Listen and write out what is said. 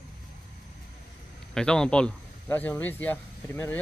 Ahí estamos, don Pablo. Gracias, don Luis. Ya, primero.